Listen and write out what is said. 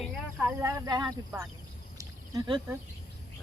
คราวที่แล้วได้50 บาท